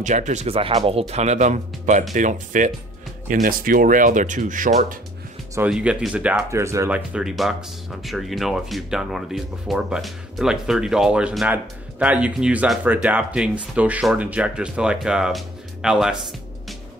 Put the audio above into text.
Injectors, because I have a whole ton of them, but they don't fit in this fuel rail. They're too short. So you get these adapters, they're like 30 bucks. I'm sure you know if you've done one of these before, but they're like $30, and that you can use that for adapting those short injectors to like a LS.